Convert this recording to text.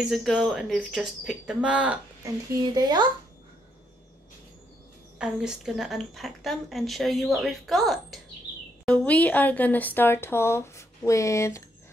Ago, and we've just picked them up, and here they are. I'm just gonna unpack them and show you what we've got. So we are gonna start off with